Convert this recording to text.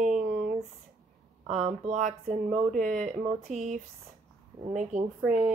Blocks and motifs, making fringe.